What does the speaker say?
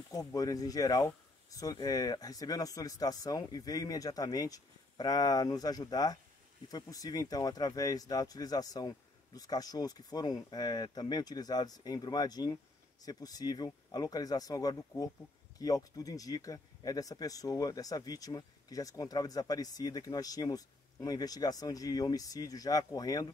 O Corpo de Bombeiros em geral recebeu nossa solicitação e veio imediatamente para nos ajudar, e foi possível então, através da utilização dos cachorros que foram também utilizados em Brumadinho, ser possível a localização agora do corpo, que ao que tudo indica é dessa pessoa, dessa vítima, que já se encontrava desaparecida, que nós tínhamos uma investigação de homicídio já correndo.